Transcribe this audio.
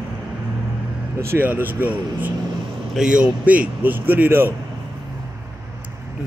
Let's see how this goes. Hey, yo, B, what's goody though?